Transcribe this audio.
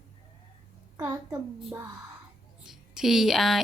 กากบาท T R.